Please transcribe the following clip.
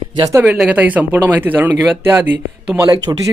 जास्त वेळ न घेता ही संपूर्ण माहिती जाणून घेऊयात. त्याआधी तुम्हाला एक छोटीशी